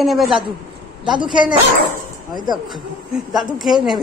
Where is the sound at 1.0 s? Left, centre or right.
Centre.